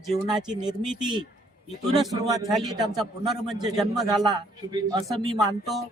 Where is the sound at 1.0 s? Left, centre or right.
Centre.